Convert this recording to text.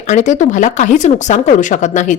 आणि ते तुम्हाला काहीच नुकसान करू शकत नाहीत.